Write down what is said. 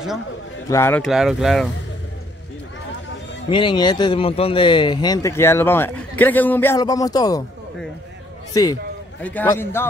Claro, claro, claro. Miren, y este es un montón de gente que ya los vamos. ¿Crees que en un viaje los vamos todos? Sí. Sí. Hay que guindado.